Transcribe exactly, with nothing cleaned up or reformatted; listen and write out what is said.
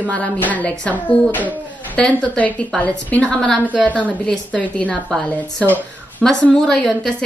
Maramihan, like ten to ten to thirty pallets. Pinakamarami ko yatang nabili is thirty na pallets. So, mas mura yon kasi.